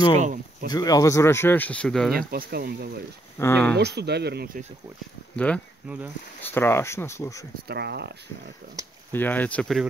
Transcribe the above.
Ну, Скалам. А возвращаешься сюда, да? Нет, по скалам залазишь. А. Не, ну можешь сюда вернуться, если хочешь. Да? Ну да. Страшно, слушай. Страшно это. Яйца превратили.